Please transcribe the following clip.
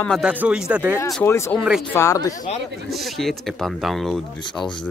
Maar zo is dat, hè. School is onrechtvaardig. Scheet-app aan het downloaden, dus als de